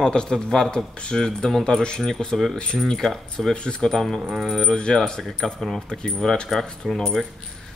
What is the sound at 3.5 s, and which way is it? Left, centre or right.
Speech, left.